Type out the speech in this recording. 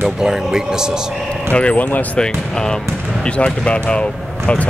No glaring weaknesses. Okay, one last thing. You talked about how tough